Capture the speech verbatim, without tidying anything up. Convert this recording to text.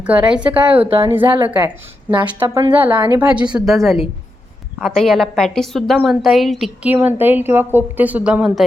करायचं काय होतं आणि झालं काय, नाश्ता पण झाला आणि भाजीसुद्धा झाली. आता याला पॅटीससुद्धा म्हणता येईल, टिक्की म्हणता येईल किंवा कोफ्तेसुद्धा म्हणता येईल.